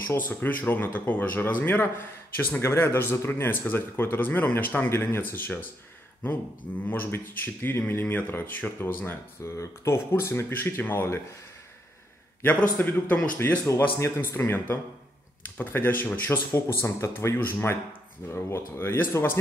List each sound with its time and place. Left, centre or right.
0.0 s speech: left
6.9 s speech: left
12.4 s speech: left